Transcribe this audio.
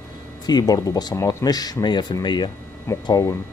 في برضو بصمات مش 100% مقاوم.